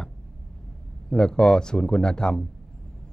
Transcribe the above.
แล้วก็ศูนย์คุณธรรม